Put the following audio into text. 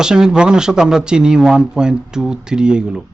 দশমিক ভগ্নাংশ তো আমরা চিনি 1.23 এগুলো।